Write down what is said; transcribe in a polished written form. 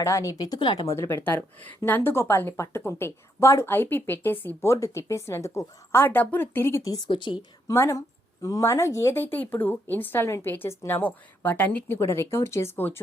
అని వెతుకులాట మొదలు పెడతారు. నందగోపాల్ని పట్టుకుంటే వాడు ఐపీ పెట్టేసి బోర్డు తిప్పేసినందుకు ఆ డబ్బును తిరిగి తీసుకొచ్చి మనం ఏదైతే ఇప్పుడు ఇన్స్టాల్మెంట్ పే చేస్తున్నామో వాటన్నిటిని కూడా రికవర్ చేసుకోవచ్చు.